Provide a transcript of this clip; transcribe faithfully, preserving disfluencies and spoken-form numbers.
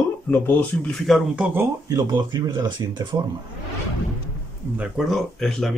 Lo puedo simplificar un poco y lo puedo escribir de la siguiente forma. ¿De acuerdo? Es la